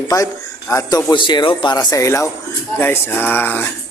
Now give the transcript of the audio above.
5 at 2.0 para sa ilaw. Guys,